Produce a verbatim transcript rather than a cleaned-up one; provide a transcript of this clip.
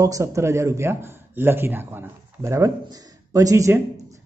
સત્તર હજાર રૂપિયા લખી નાખવાના, બરાબર? પછી છે.